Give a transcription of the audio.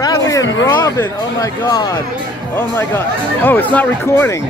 Bradley and Robin. Oh my God. Oh my God. Oh, it's not recording.